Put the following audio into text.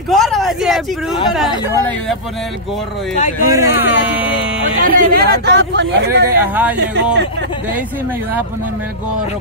Gorro, va a decir la chiquita. Yo le ayudé a poner el gorro, dice. Ay, gorro, dice la chiquita. Ajá, llegó. Daisy me ayudaba a ponerme el gorro.